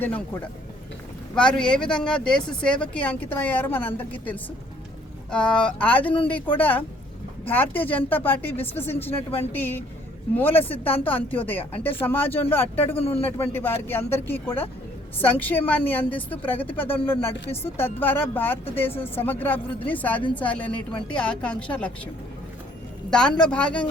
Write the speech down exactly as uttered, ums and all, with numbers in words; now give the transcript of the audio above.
దినం కూడా వారు ఏ విధంగా దేశ సేవకి అంకితమయ్యారో మనందరికీ తెలుసు. ఆ, ఆది నుండి కూడా భారతీయ జనతా పార్టీ విశ్వసించినటువంటి మూల సిద్ధాంతం అంత్యోదయ. అంటే సమాజంలో అట్టడుగున ఉన్నటువంటి వారికి అందరికీ కూడా సంక్షేమాన్ని అందిస్తూ, ప్రగతి పదంలో నడిపిస్తూ, తద్వారా భారతదేశ సమగ్రాభివృద్ధిని సాధించాలి అనేటువంటి ఆకాంక్ష, లక్ష్యం. దానిలో భాగంగా.